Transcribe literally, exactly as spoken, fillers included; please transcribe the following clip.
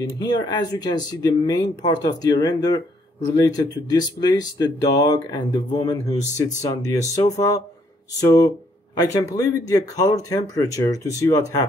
In here, as you can see, the main part of the render related to this place, the dog and the woman who sits on the sofa. So I can play with the color temperature to see what happens.